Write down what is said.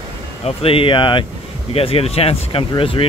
Hopefully you guys get a chance to come to Rosarito.